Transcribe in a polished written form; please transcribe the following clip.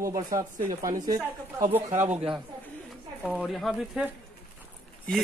वो बरसात से या पानी से अब वो खराब हो गया है। और यहाँ भी थे।